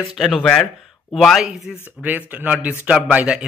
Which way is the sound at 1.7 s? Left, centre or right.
Centre.